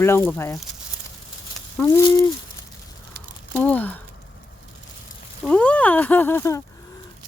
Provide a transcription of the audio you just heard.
올라온 거 봐요. 어머, 우와, 우와.